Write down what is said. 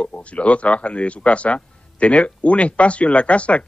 o si los dos trabajan desde su casa, tener un espacio en la casa.